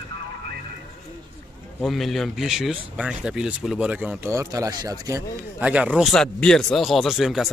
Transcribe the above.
10 million 500 bankda plyus puli bor ekan o'rtoqlar, talashishyapti ekan. Agar ruxsat bersa, hozir syomkasini.